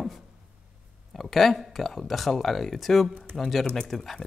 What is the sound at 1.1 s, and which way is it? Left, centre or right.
Speech, centre.